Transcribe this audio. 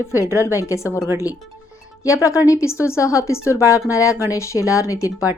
Federal बँकेसमोर घडली. या प्रकरणी पिस्तूलसह पिस्तूल बाळगणाऱ्या गणेश शेलार, नितीन पाटील.